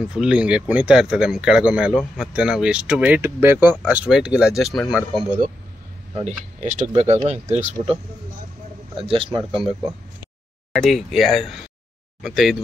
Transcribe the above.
Full ಹಿಂಗೆ ಕುಣಿತಾ ಇರ್ತದೆ ಕೆಳಗು ಮೇಲೂ. ಮತ್ತು ನಾವು ಎಷ್ಟು ವೆಯ್ಟಿಗೆ ಬೇಕೋ ಅಷ್ಟು ವೆಯ್ಟ್ಗೆ ಇಲ್ಲಿ ಅಡ್ಜಸ್ಟ್ಮೆಂಟ್ ಮಾಡ್ಕೊಬೋದು. ನೋಡಿ, ಎಷ್ಟಕ್ಕೆ ಬೇಕಾದರೂ ಹಿಂಗೆ ತಿರುಗಿಸ್ಬಿಟ್ಟು ಅಡ್ಜಸ್ಟ್ ಮಾಡ್ಕೊಬೇಕು ಗಾಡಿ. ಮತ್ತು ಇದು.